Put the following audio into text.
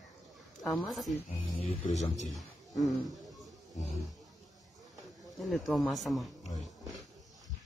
Ah, merci. I présenter. Ne le tɔgɔ Masama. Oui.